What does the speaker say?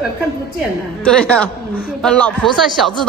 看不见了。对呀，老菩萨小字。